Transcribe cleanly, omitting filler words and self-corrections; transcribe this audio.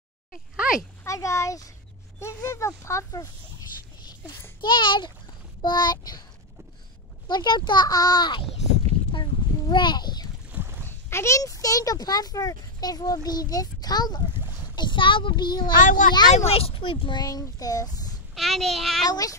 Hi. Hi guys. This is a puffer fish. It's dead, but look at the eyes. They're gray. I didn't think a puffer fish would be this color. I thought it would be like yellow. I wished we bring this. And it had. I wish.